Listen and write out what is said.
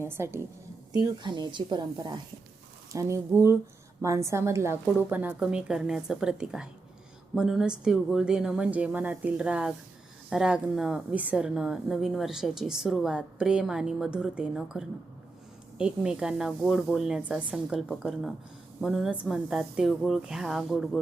साठी तीळ खाण्याची परंपरा आहे आणि गूळ माणसामधला कडूपणा कमी करण्याचं प्रतीक आहे. म्हणूनच तिळगुळ देणं म्हणजे मनातील राग रागणं विसरणं, नवीन वर्षाची सुरुवात प्रेम आणि मधुरतेनं करणं, एकमेकांना गोड बोलण्याचा संकल्प करणं. म्हणूनच म्हणतात, तिळगुळ घ्या गोड गोड.